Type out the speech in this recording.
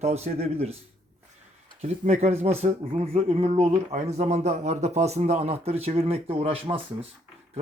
Tavsiye edebiliriz. Kilit mekanizması uzun ömürlü olur. Aynı zamanda her defasında anahtarı çevirmekle uğraşmazsınız.